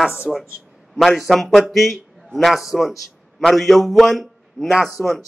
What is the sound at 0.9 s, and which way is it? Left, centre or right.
A man's voice, centre.